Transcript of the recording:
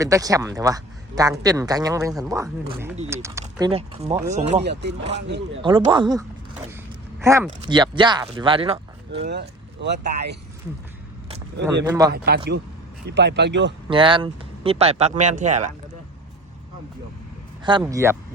เป็นตะแคมแต่ว่ากลางเต็นท์กลางหยังเป็นสันบ่นี่แหละ ดี เป็นไงเหมาะสมบ่ เดี๋ยวตินว่างนี่ เอาแล้วบ่ฮึห้ามเหยียบหญ้าปฏิว่าดิเนาะ เออว่าตาย เห็นบ่ ปักอยู่มีป้ายปักอยู่ งานมีป้ายปักแม่นแท้ล่ะ ห้ามเหยียบ